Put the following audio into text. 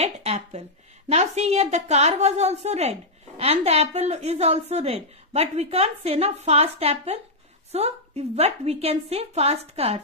Red apple. Now see here, the car was also red and the apple is also red. But we can't say na fast apple. So, but we can say fast car.